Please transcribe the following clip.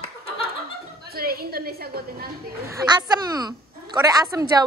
それインドネシア語でなんて言う？ Asem. これ asem Jawa.